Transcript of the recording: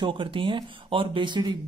show करती हैं और